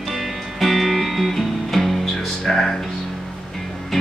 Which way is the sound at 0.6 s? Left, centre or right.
Centre.